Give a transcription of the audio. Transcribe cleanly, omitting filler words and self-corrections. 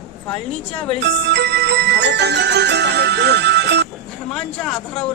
फाळणीच्या वेळेस भारत आणि पाकिस्तान हे दोन धर्मांच्या आधारावर.